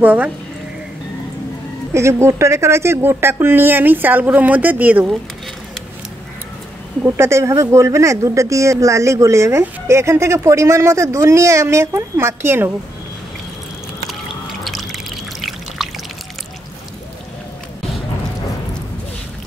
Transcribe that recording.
আবার এই যে গুড়টা রেখে রয়েছে, গুড়টা এখন নিয়ে আমি চাল গুঁড়োর মধ্যে দিয়ে দেবো। গুড়টাতে এইভাবে গলবে না, দুধটা দিয়ে লালই গলে যাবে। এখান থেকে পরিমাণ মতো দুধ নিয়ে আমি এখন মাখিয়ে নেব।